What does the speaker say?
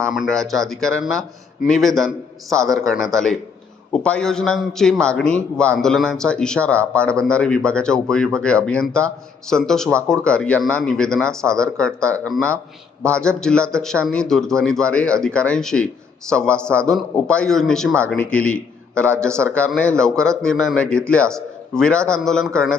महामंडळाच्या अधिकाऱ्यांना निवेदन सादर करण्यात आले. उपाययोजनांची मागणी व आंदोलनाचा इशारा पाटबंधारे विभागाच्या उपविभागीय अभियंता संतोष वाकोडकर यांना निवेदनात सादर करताना भाजप जिल्हाध्यक्षांनी दूरध्वनीद्वारे अधिकाऱ्यांशी संवाद साधून उपाययोजनेची मागणी केली. राज्य सरकारने लवकरच निर्णय न घेतल्यास विराट आंदोलन करण्यात.